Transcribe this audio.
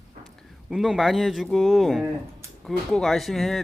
운동 많이 해주고 네. 그거 꼭 아이싱 해야.